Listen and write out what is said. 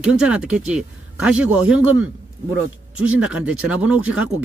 경찰한테 겠지. 가시고 현금으로 주신다 하는데 전화번호 혹시 갖고.